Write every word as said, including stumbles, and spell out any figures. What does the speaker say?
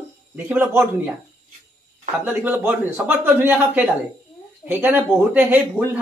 দেখিবলৈ বৰ ধুনীয়া, সাপডাল দেখিবলৈ বৰ ধুনীয়া, চবতকৈ ধুনীয়া সাপ সেইডালেই। সেইকাৰণে বহুতে সেই ভুল।